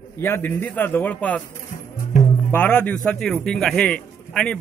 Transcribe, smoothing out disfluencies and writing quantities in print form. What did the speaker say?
या दिंडीचा जवळपास 12 दिवसाची रुटीन आहे आणि.